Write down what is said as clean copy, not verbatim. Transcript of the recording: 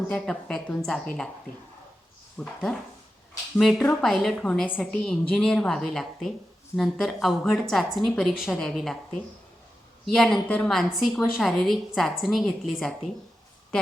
कोणत्या टप्प्यातून जावे लागते? उत्तर, मेट्रो पायलट होण्यासाठी इंजिनियर व्हावे लागते. नंतर अवघड चाचणी परीक्षा द्यावी लागते. यानंतर मानसिक व शारीरिक चाचणी घेतली जाते.